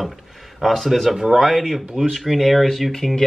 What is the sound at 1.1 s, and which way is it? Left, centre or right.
Speech, centre.